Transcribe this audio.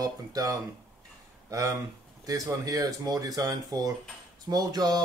Up and down. This one here is more designed for small jobs.